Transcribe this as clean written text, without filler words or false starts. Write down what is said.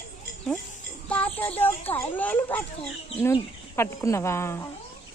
తాత దొక్క నేను పట్టుకున్నా. నువ్వు పట్టుకున్నావా?